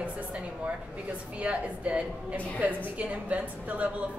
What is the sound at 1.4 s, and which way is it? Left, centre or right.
A woman's voice, right.